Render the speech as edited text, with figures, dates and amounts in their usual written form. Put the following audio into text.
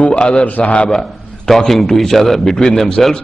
Two other Sahaba talking to each other between themselves.